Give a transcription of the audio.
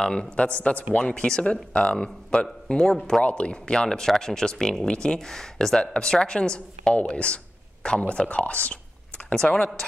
That's one piece of it. But more broadly, beyond abstractions just being leaky, is that abstractions always come with a cost. And so I want to